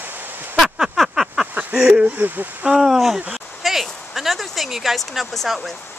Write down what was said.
Hey, another thing you guys can help us out with.